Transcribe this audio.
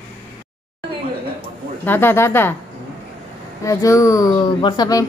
ଦାଦା ଦାଦା, ଯେଉଁ ବର୍ଷା ପାଇଁ।